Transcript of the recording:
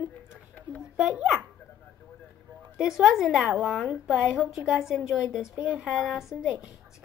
But yeah. This wasn't that long, but I hope you guys enjoyed this video and had an awesome day.